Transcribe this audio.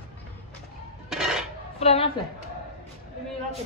Filanan filɛ. I b'i yɔrɔ.